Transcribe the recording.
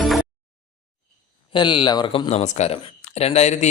എല്ലാവർക്കും നമസ്കാരം. 2000.